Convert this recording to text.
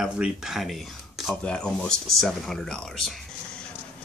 Every penny of that almost $700.